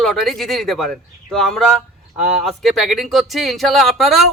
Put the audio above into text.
Lottery জিতে নিতে পারেন। তো আমরা আজকে প্যাকেটিং করছি, ইনশাল্লাহ আপনারাও।